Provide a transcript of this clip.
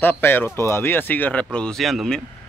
Pero todavía sigue reproduciendo, miren.